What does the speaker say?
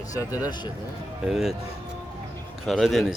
Şehzadeler şehri. Evet. Karadeniz.